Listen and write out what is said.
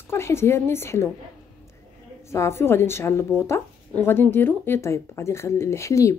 السكر حيت هيرنيس حلو. صافي وغادي نشعل البوطه وغادي نديرو يطيب. غادي نخلي الحليب.